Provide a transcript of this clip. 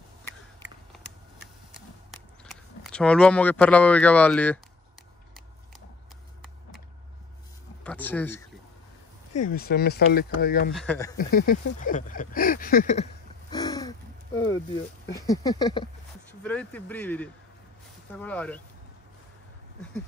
Facciamo l'uomo che parlava con i cavalli. Pazzesco. Chi è questo che mi sta a leccare le gambe? Oddio. Sono veramente i brividi. Spettacolare.